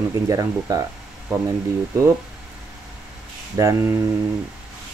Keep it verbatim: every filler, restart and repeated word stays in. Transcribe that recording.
Mungkin jarang buka komen di YouTube. Dan.